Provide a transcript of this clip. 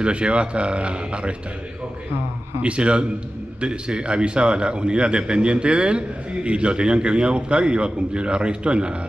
Lo llevaba hasta arrestar. Ajá. Y se avisaba a la unidad dependiente de él y lo tenían que venir a buscar y iba a cumplir el arresto en la